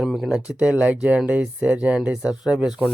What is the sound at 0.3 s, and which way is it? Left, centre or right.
Speech, centre.